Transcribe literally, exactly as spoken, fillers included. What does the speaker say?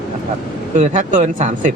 นะครับคือถ้าเกิน สามสิบ